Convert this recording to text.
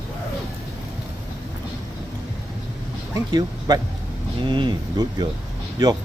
Thank you. Bye. Good girl. Yo.